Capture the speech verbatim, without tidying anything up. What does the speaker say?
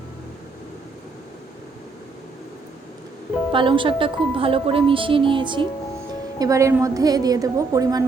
পালং শাকটা খুব ভালো করে মিশিয়ে নিয়েছি। এবার এর মধ্যে দিয়ে দেবো পরিমাণ।